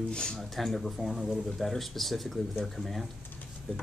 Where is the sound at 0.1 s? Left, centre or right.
Centre.